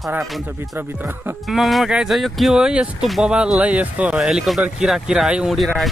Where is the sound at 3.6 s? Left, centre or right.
Centre.